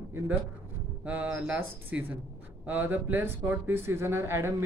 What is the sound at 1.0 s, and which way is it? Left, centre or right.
A man's voice, centre.